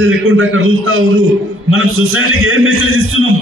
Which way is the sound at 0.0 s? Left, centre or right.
Right.